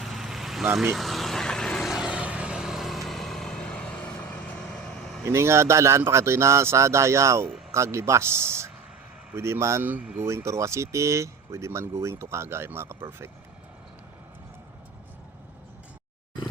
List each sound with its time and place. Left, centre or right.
0.0 s vehicle: centre
1.9 s vehicle: centre; by 4.6 s left
4.6 s vehicle: centre
5.2 s speech: right
9.8 s speech: right
10.2 s speech: right